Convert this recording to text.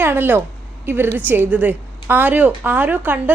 ആണല്ലോ ഇവരിത് ചെയ്തത്. ആരോ കണ്ട.